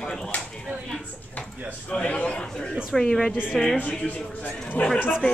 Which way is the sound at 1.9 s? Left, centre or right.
Left.